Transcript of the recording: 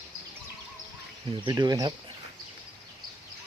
เดี๋ยวไปดูกันครับ